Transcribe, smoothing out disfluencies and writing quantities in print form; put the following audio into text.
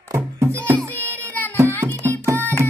சின்ன சீரிர நாகினி போல.